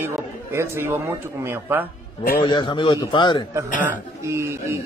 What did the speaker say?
Él se llevó mucho con mi papá. Oh, ya es amigo de tu padre. Ajá, y